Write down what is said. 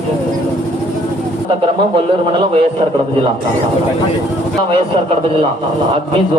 గ్రామం, వల్లూరు మండలం, వైఎస్ఆర్ కడప జిల్లా. వైఎస్ఆర్ కడప జిల్లా అగ్ని.